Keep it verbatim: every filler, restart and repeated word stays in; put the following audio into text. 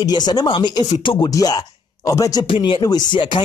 Deɛ sɛ ne maame efi Togo deɛ a, ɔbɛgye peneɛ na wɔasi ɛkan.